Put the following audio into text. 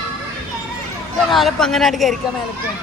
ഞാനിപ്പം അങ്ങനെ കയറിക്കാൻ മേലക്ക്.